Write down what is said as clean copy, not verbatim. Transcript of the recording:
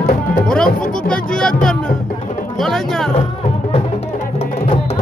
Borom fukk penc yeeg benn wala ñaar.